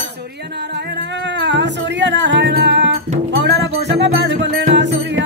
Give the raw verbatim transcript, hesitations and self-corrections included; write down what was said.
Suryanarayana Suryanarayana పౌడల పోషమ బాదుకొలేనా Surya.